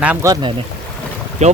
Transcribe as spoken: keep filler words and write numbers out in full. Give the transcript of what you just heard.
น้ำก้อนหน่อยนี่